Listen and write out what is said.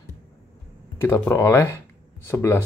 Kita peroleh 11